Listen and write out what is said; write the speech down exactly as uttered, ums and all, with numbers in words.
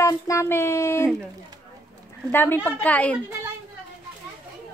Namin. Ang daming pagkain.